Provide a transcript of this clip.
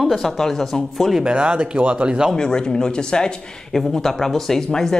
Quando essa atualização for liberada, que eu atualizar o meu Redmi Note 7, eu vou contar para vocês mais